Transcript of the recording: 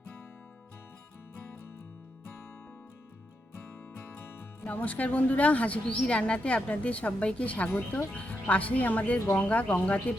নমস্কার বন্ধুরা, হাসি খুশি রান্নাতে আপনাদের সবাইকে স্বাগত। পাশেই আমাদের গঙ্গা, গঙ্গাতে।